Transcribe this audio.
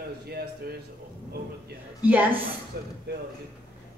Yes, there is over, yeah. Yes. So the bill, you.